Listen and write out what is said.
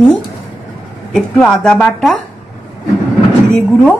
একটু আদা বাটা, জিরে গুঁড়ো।